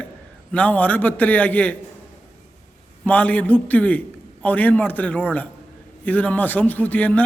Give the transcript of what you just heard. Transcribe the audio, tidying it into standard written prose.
ನಾವು ಅರಬತ್ತಲೆಯಾಗಿ ಮಾಲ್ಗೆ ನುಗ್ತೀವಿ, ಅವನೇನು ಮಾಡ್ತಾನೆ ನೋಡೋಣ. ಇದು ನಮ್ಮ ಸಂಸ್ಕೃತಿಯನ್ನು.